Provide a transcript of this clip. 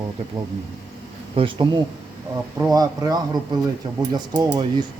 теплообмінника. Тобто тому при агропелеті обов'язково їх.